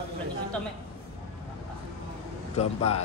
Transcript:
Berarti kita mek 24.